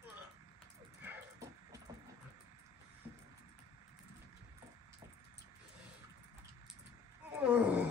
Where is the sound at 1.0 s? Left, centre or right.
Centre.